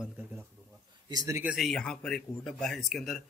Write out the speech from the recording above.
बंद करके रख दूंगा। इसी तरीके से यहाँ पर एक और डब्बा है, इसके अंदर।